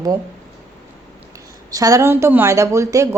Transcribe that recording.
সাধারণত ময়দা বলতে।